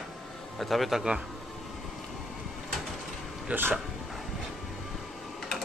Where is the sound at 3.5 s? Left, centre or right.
Right.